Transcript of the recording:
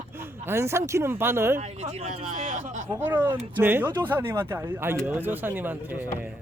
안 삼키는 바늘. 그거는 저 네. 여조사님한테 아, 여조사님한테.